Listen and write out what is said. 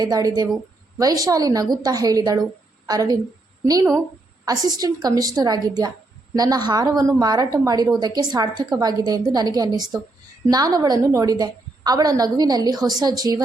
ನಡೆದಾಡಿದೆವು. ವೈಶಾಲಿ ನಗುತ್ತಾ ಹೇಳಿದಳು, ಅರವಿಂದ್, ನೀನು ಅಸಿಸ್ಟೆಂಟ್ ಕಮಿಷನರ್ ಆಗಿದ್ಯಾ. ನನ್ನ ಹಾರವನ್ನು ಮಾರಾಟ ಮಾಡಿರುವುದಕ್ಕೆ ಸಾರ್ಥಕವಾಗಿದೆ ಎಂದು ನನಗೆ ಅನ್ನಿಸ್ತು. ನಾನವಳನ್ನು ನೋಡಿದೆ. ಅವಳ ನಗುವಿನಲ್ಲಿ ಹೊಸ ಜೀವ.